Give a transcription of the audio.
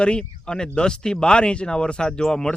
કરી અને 10થી 12 ઇંચના વરસાદ જોવા મળશે.